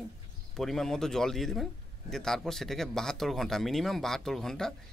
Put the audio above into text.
পরিমাণ মতো জল দিয়ে দেবেন, দিয়ে তারপর সেটাকে 72 ঘন্টা, মিনিমাম 72 ঘন্টা।